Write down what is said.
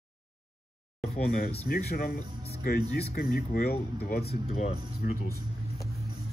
Микрофоны с микшером SkyDisco MIC VL22 с Bluetooth.